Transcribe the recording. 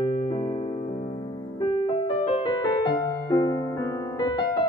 (no speech)